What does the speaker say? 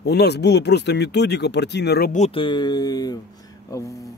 У нас была просто методика партийной работы.